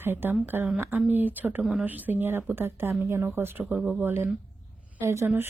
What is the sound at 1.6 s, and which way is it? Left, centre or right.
Speech, centre.